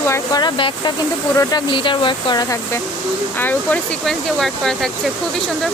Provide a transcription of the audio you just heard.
Work করা, ব্যাকটা কিন্তু পুরোটা গ্লিটার ওয়ার্ক করা থাকবে, আর উপরে সিকোয়েন্স দিয়ে ওয়ার্ক করা থাকছে। খুবই সুন্দর।